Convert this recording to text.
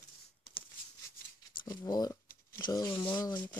Джоэла, Мойла, не.